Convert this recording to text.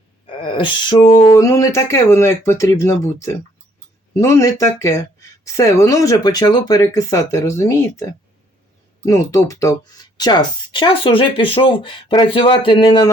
Що ну не таке воно, як потрібно бути. Ну, не таке. Все, воно вже почало перекисати, розумієте? Ну, тобто, час. Час уже пішов працювати не на.